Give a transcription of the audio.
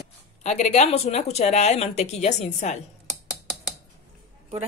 Agregamos una cucharada de mantequilla sin sal. Por